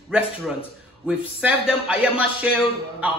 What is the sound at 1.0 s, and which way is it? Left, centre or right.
A man's voice, centre.